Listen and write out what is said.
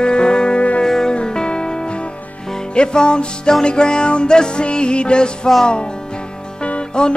If on stony ground the seed does fall, oh,